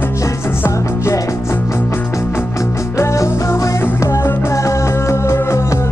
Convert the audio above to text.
Change the subject. Blow the wind, blow, blow.